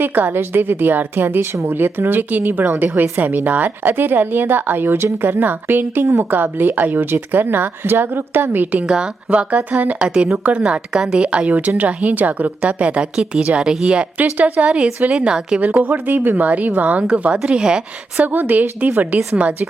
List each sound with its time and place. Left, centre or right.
0.0 s speech: right
8.9 s a woman's voice: right
10.6 s a woman's voice: centre
14.2 s a woman's voice: right
14.7 s a woman's voice: centre
15.8 s speech: right; by 18.3 s centre
18.3 s a woman's voice: right